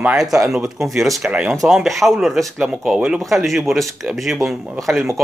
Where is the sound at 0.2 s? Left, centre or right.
Centre.